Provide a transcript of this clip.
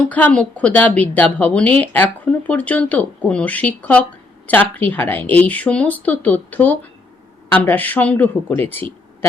মোক্ষদা বিদ্যাভবনে এখনো পর্যন্ত কোনো শিক্ষক চাকরি হারায়নি। এই সমস্ত তথ্য আমরা সংগ্রহ করেছি।